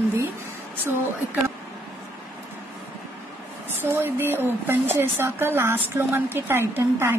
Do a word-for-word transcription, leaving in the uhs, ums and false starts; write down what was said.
ఉంది. సో ఇక్కడ సో ఇది ఓపెన్ చేశాక లాస్ట్ లో మనకి టైటన్ ట్యాగ్.